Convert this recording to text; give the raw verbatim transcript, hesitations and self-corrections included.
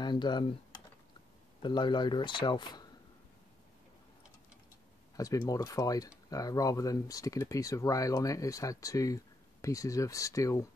And um, the Lowloader itself has been modified. Uh, rather than sticking a piece of rail on it, it's had two pieces of steel.